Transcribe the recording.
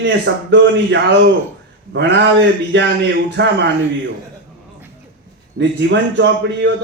શબ્દોની જાળો ભણાવે બીજાને ઉઠા માનવીઓ. ને જીવન ચોપડીઓ.